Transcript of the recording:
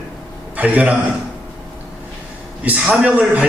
발견합니다. 이 사명을